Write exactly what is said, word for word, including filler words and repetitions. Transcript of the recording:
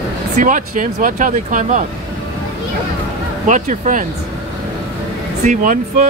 See, watch, James. Watch how they climb up. Watch your friends. See, one foot.